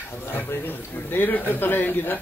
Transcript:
Director ತಲೆ ಹೆಂಗಿದೆ?